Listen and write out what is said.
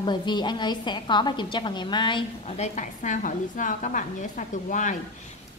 Bởi vì anh ấy sẽ có bài kiểm tra vào ngày mai. Ở đây tại sao hỏi lý do, các bạn nhớ xài từ why.